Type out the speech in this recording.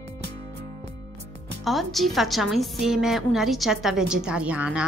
Oggi facciamo insieme una ricetta vegetariana.